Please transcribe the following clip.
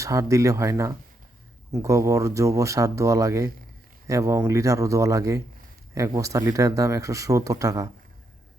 সার দিলে হয় না, গোবর জৈব সার দেওয়া লাগে এবং লিটারও দেওয়া লাগে। এক বস্তা লিটারের দাম 170 টাকা।